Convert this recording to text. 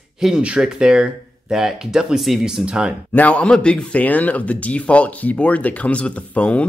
Hidden trick there that could definitely save you some time. Now, I'm a big fan of the default keyboard that comes with the phone.